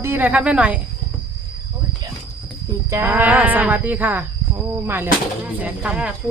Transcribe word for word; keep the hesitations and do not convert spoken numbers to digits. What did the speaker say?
ดีเลยค่ะแม่หน่อย นี่จ้า อ่าสวัสดีค่ะ โอ้มาแล้วแสงคำ จ้า